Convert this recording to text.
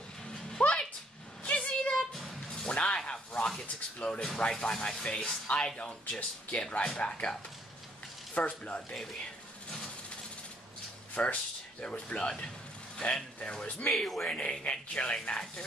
What? Did you see that? When I have rockets exploded right by my face, I don't just get right back up. First blood, baby. First, there was blood. Then there was me winning and killing that.